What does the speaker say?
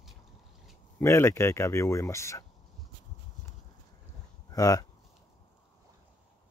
Melkein kävi uimassa. Häh?